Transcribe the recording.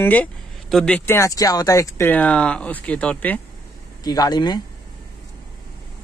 तो देखते हैं आज क्या होता है उसके तौर पे कि गाड़ी में।